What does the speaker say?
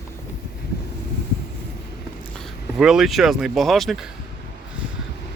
Величезний багажник.